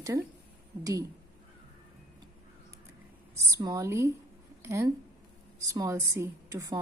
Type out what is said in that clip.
D, small e and small c to form.